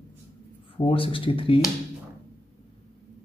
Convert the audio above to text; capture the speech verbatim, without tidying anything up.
four sixty three.